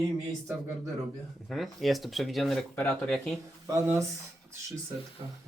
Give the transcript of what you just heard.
Mniej miejsca w garderobie. Jest tu przewidziany rekuperator jaki? Panas 300.